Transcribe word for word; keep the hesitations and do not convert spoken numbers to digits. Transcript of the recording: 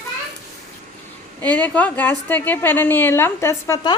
এই দেখো, গাছ থেকে পেরে নিয়ে এলাম তেজপাতা।